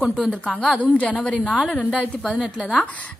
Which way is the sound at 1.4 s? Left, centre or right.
Centre.